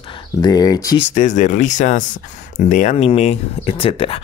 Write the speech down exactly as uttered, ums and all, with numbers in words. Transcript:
de chistes, de risas, de anime, etcétera.